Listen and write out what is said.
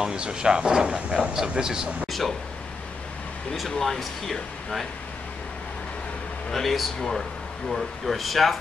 Is your shaft, something like that. So this is initial line is here, right? That means your shaft.